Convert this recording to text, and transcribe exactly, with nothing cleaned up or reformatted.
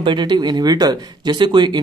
Competitive inhibitor, जैसे कोई।